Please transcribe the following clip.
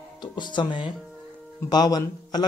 तो उस समय 52 अलग।